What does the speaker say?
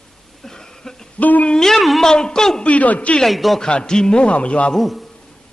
သူမျက်မှောင်ကုတ်ပြီးတော့ကြည့်လိုက်သောအခါ ဒီမိုးဟာမရွာဘူး။